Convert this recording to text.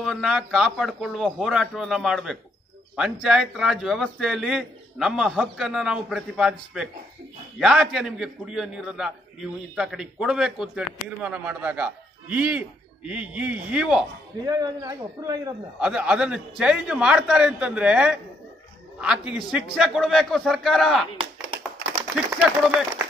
ಕಾಪಾಡಿಕೊಳ್ಳುವ ಹೋರಾಟವನ್ನ ಮಾಡಬೇಕು. ಪಂಚಾಯತ್ ರಾಜ್ ವ್ಯವಸ್ಥೆಯಲ್ಲಿ ನಮ್ಮ ಹಕ್ಕನ್ನು ನಾವು ಪ್ರತಿಪಾದಿಸಬೇಕು. ಯಾಕೆ ನಿಮಗೆ ಕುಡಿಯೋ ನೀರನ್ನ ನೀವು ಇಂಥ ಕಡೆಗೆ ಕೊಡಬೇಕು ಅಂತೇಳಿ ತೀರ್ಮಾನ ಮಾಡಿದಾಗ ಈ ಈ ಇಒ ಅದನ್ನು ಚೇಂಜ್ ಮಾಡ್ತಾರೆ ಅಂತಂದ್ರೆ ಆಕೆಗೆ ಶಿಕ್ಷೆ ಕೊಡಬೇಕು, ಸರ್ಕಾರ ಶಿಕ್ಷೆ ಕೊಡಬೇಕು.